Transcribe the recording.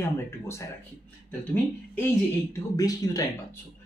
আমরা একটু গোছায় রাখি। তাহলে তুমি এই যে এই দেখো বেশ কিন্তু টাইম পাচ্ছ।